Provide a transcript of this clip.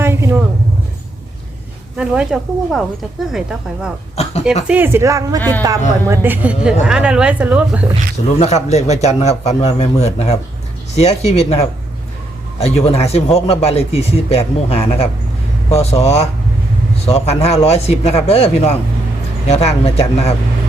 พี่น้อง นั่นรวยเจ้าคือบ่เว้าเจ้าคือให้เจ้าข่อยเว้า FC สิลังมาติดตามข่อยหมดเด้ อ่านั่นรวยสรุป สรุปนะครับเลขแม่จันนะครับฝันว่าแม่มืดนะครับ เสียชีวิตนะครับ อายุปัญหา16นะบ้านเลขที่48หมู่5นะครับพศ2510นะครับเด้อพี่น้องแนวทางแม่จันนะครับ